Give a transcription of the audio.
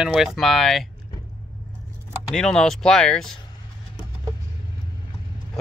And with my needle nose pliers,